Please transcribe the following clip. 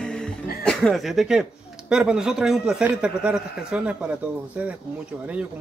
Así es de que, pero para nosotros es un placer interpretar estas canciones para todos ustedes con mucho cariño, con